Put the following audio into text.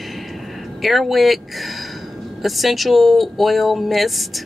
Airwick Essential Oil Mist.